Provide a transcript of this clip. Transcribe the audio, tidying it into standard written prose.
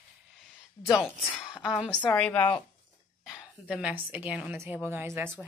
Don't. Sorry about the mess again on the table, guys. That's what